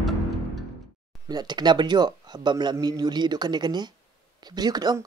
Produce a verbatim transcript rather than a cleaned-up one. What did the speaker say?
Mila tekna ban yo habam la mi nyuli do kane kane. Ki briu ong.